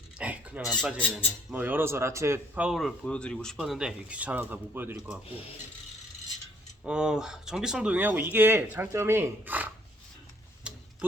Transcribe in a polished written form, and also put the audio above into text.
그냥 안 빠지네. 뭐 열어서 라쳇 파워를 보여드리고 싶었는데 귀찮아서 못 보여드릴 것 같고, 정비성도 용이하고 이게 장점이.